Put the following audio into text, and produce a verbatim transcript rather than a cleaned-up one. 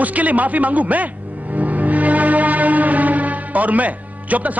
उसके लिए माफी मांगू मैं? और मैं जो अपना।